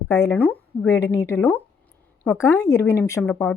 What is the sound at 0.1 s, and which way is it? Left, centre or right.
A woman's voice, centre.